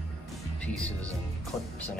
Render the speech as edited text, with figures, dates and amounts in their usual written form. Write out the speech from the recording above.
pieces and clips and